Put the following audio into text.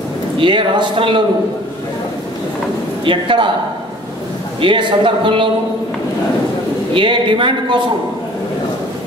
ఏ రాష్ట్రంలోనూ ఎక్కడ ఏ సందర్భంలోనూ ఏ డిమాండ్ కోసం.